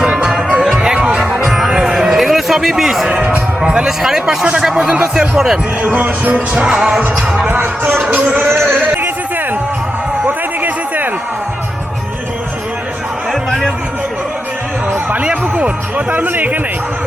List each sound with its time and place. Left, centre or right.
0.0 s music: centre
1.2 s music: centre
3.2 s speech: right
3.6 s speech: centre
5.3 s speech: centre
5.8 s speech: right
6.3 s music: right
7.6 s speech: right
8.2 s speech: right
10.6 s a sound: right
13.5 s a sound: centre
15.2 s music: right
16.3 s speech: right